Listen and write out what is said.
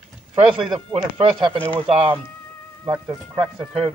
Firstly, when it first happened, it was like the cracks occurred.